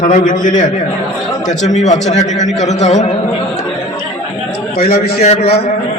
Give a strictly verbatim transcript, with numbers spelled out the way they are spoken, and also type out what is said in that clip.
ठराव घेतलेले आहेत, त्याचं मी वाचन या ठिकाणी करत आहो. पहिला विषय आहे आपला.